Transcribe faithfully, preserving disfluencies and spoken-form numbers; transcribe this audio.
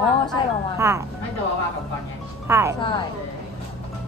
อ๋อใช่ประมาณ ใช่ ไม่จะวาวากับก่อนไง ใช่ ใช่